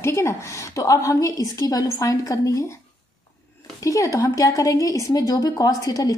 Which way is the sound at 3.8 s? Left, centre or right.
Left.